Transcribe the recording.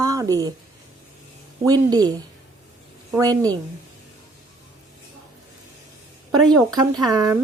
Cloudy, windy, raining. ประโยคคำถาม